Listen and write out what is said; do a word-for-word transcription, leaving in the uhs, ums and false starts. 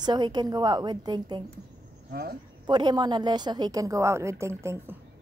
So he can go out with Ting Ting. Huh? Put him on a leash so he can go out with Ting Ting.